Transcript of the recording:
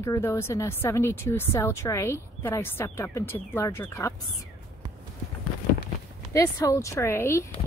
I grew those in a 72 cell tray that I stepped up into larger cups. This whole tray